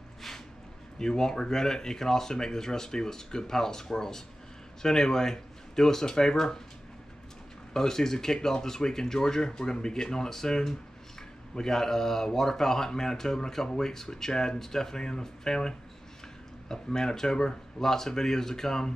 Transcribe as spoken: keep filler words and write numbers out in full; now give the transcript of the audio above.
You won't regret it. You can also make this recipe with good pilot squirrels. So anyway, do us a favor. Bow season kicked off this week in Georgia. We're gonna be getting on it soon. We got uh, waterfowl hunting in Manitoba in a couple weeks with Chad and Stephanie and the family up in Manitoba. Lots of videos to come.